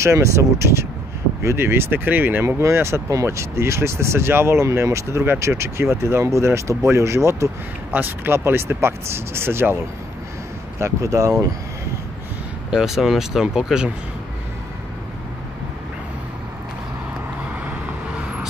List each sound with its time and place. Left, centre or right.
0.0 s speech: right
1.6 s speech: right
2.4 s speech: right
3.1 s speech: right
7.9 s speech: right
10.8 s speech: right
12.7 s speech: centre